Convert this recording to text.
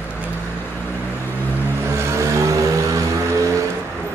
(no speech)